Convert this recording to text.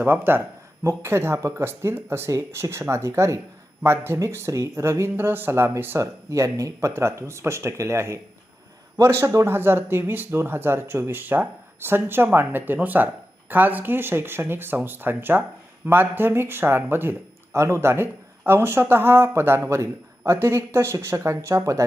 जबाबदार मुख्याध्यापक असतील, असे शिक्षणाधिकारी माध्यमिक श्री रवींद्र सलामे सर यांनी पत्रातून स्पष्ट केले आहे. वर्ष 2023-2024च्या संच मान्यतेनुसार खाजगी शैक्षणिक संस्थांच्या माध्यमिक शाळांमधील अनुदानित अंशतः पदांवरील अतिरिक्त शिक्षकांच्या पदांची.